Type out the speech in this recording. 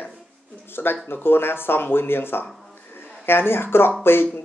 ស្ដេចនគរណាសមមួយនាងសោះ អានេះអាក្រក់ពេក។